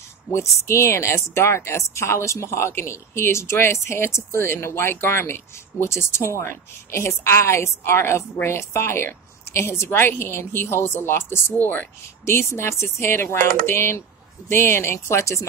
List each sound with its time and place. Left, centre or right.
0.3 s speech: left
12.3 s speech: left